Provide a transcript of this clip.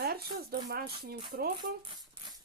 Перша з домашнім кропом.